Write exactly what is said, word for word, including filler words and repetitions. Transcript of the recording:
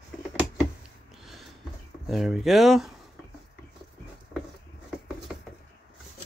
There we go.